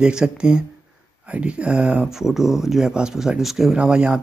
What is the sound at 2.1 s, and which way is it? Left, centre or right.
Speech, centre.